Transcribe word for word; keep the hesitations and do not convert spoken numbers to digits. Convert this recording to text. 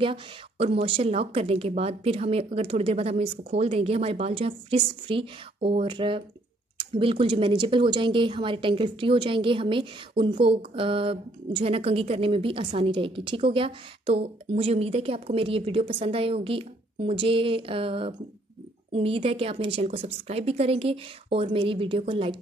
गया। और moisture lock करने के बाद फिर हमें अगर थोड़ी देर बाद हम इसको खोल देंगे, हमारे बाल जो है फ्रिज फ्री और बिल्कुल जो मैनेजेबल हो जाएंगे, हमारे टेंगल फ्री हो जाएंगे, हमें उनको जो है ना कंघी करने में भी आसानी रहेगी। ठीक हो गया। तो मुझे उम्मीद है कि आपको मेरी ये वीडियो पसंद आई होगी। मुझे उम्मीद है कि आप मेरे चैनल को सब्सक्राइब भी करेंगे और मेरी वीडियो को लाइक।